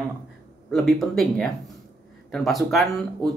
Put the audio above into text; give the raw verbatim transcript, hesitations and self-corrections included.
Lebih penting ya. Dan pasukan.